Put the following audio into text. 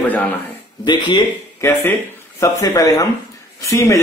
बजाना है। देखिए कैसे। सबसे पहले हम सी मेजर।